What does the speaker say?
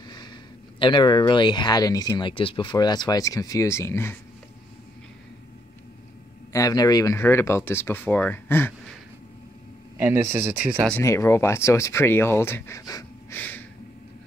I've never really had anything like this before, that's why it's confusing. And I've never even heard about this before. And this is a 2008 robot, so it's pretty old.